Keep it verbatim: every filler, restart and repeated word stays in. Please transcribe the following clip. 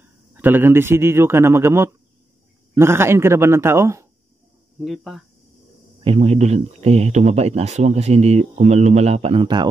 Talagang desidido ka na magamot. Nakakain ka na ba ng tao? Hindi pa. Ay mga idol, kaya ito mabait na aswang kasi hindi lumalapa ng tao.